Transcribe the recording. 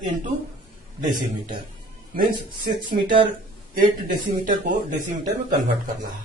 into decimetre, means 6 metre 8 decimetre को decimetre में convert करना है।